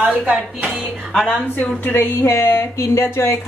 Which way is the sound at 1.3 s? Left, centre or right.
Left.